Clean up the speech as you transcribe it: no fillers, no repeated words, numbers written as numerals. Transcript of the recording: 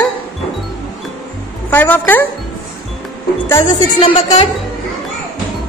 5 after? That's the 6 number card.